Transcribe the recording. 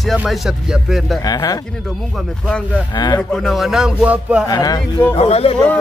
Ya maisha tujapenda, lakini ndo Mungu amepanga. Niko na wanangu hapa Aringo.